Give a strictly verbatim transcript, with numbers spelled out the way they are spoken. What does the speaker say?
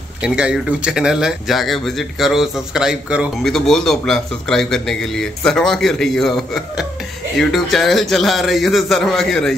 इनका YouTube channel है, जाके विजिट करो, सब्सक्राइब करो। तुम भी तो बोल दो अपना सब्सक्राइब करने के लिए। शर्मा क्यों रही हो आप? यूट्यूब चैनल चला रही हो तो शर्मा क्यों रही?